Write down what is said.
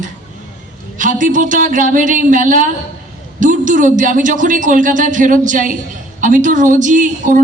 হাতিপোতা গ্রামের এই মেলা দূর দূর অব্দি, আমি যখনই কলকাতায় ফেরত যাই, আমি তো রোজই কোনো